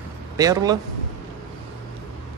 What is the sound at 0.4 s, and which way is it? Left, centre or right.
Speech, centre.